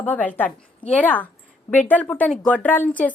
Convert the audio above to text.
వెళ్తాడు. ఏరా బిడ్డలు పుట్టని గొడ్రాలను చేసి.